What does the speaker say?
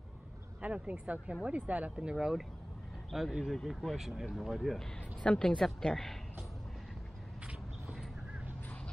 I don't think so, Tim. What is that up in the road? That is a good question. I have no idea. Something's up there.